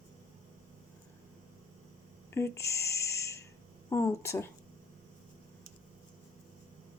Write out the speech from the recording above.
3, 6.